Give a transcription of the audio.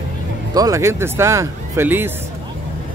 Toda la gente está feliz.